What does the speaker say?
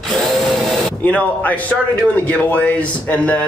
You know, I started doing the giveaways, and then